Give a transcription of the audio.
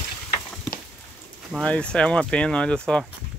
Mas é uma pena, olha só.